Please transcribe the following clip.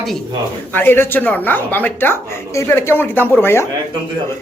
হ্যাঁ ভাই। আর এটা হচ্ছে নর না বামেরটা? এই পেয়ারটা কেমন কি দাম পড়বে ভাইয়া? একদম 2000।